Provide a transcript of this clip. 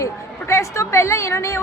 پروٹیسٹ توں پہلاں ہی ایہناں نے۔